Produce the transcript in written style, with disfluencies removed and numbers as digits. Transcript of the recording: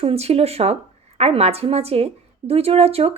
শুনছিল সব, আর মাঝে মাঝে দুই জোড়া চোখ।